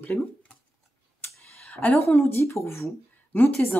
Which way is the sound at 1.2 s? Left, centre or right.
Left.